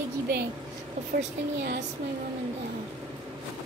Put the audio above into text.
Piggy bank. But first I need to ask my mom and dad.